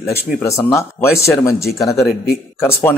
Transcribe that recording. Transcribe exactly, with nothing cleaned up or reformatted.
Lakshmi Prasanna, vice chairman G Kanakareddy, correspondent.